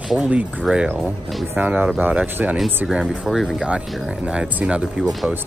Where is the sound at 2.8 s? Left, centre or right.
Centre.